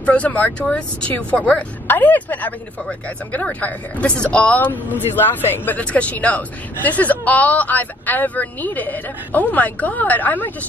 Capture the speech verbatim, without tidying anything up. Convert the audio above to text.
Rosa Mark tours to Fort Worth. I need to explain everything to Fort Worth, guys. I'm gonna retire here. This is all, Lindsay's laughing, but that's because she knows. This is all I've ever needed. Oh my God, I might just